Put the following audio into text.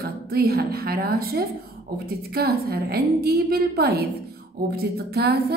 بغطيها الحراشف وبتتكاثر عندي بالبيض وبتتكاثر.